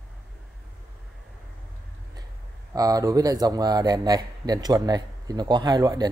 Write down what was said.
Đối với lại dòng đèn này, đèn chuồn này thì nó có hai loại đèn.